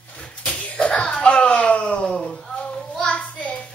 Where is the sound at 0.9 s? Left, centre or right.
Left.